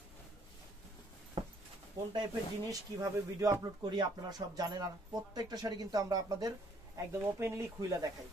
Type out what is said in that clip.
কোন টাইপের জিনিস কিভাবে ভিডিও আপলোড করি আপনারা সব জানেন। আর প্রত্যেকটা শাড়ি কিন্তু আমরা আপনাদের একদম ওপেনলি খুইলা দেখাই।